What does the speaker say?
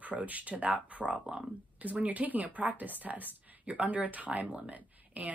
Approach to that problem. Because when you're taking a practice test, you're under a time limit, and